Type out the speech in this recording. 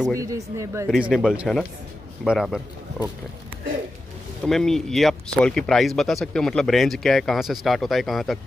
भी reasonable. Reasonable है ना, बराबर, ओके। तो मैम ये आप शॉल की प्राइस बता सकते हो, मतलब रेंज क्या है, कहाँ से स्टार्ट होता है, कहाँ तक?